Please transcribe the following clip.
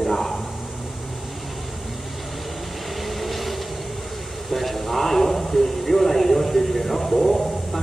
タイムが42秒台、42秒の5。